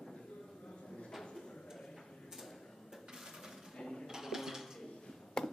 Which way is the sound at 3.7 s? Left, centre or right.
Centre.